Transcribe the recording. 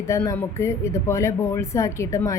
നമുക്ക് ഇതുപോലെ ബോൾസ് ആക്കിയിട്ട്.